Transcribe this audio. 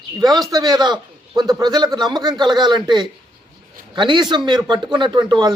వ్యవస్థ మీద కొంత ప్రజలకు నమ్మకం కలగాలంటే కనీసం మీరు పట్టుకున్నటువంటి వాళ్ళు.